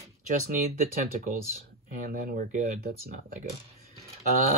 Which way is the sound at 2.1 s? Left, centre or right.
Right.